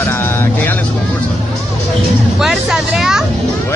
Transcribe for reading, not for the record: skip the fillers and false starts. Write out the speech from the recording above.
Para que gane su concurso. Fuerza, Andrea.